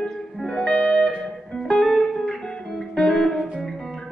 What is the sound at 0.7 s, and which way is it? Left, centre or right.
Music, centre.